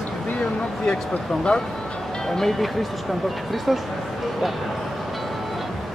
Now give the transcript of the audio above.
They are not the expert on that. Or maybe Christos can talk. Christos? Yeah.